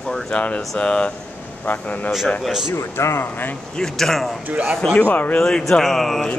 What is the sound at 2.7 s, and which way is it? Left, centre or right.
Speech, left.